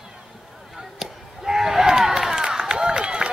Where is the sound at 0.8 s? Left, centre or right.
Centre.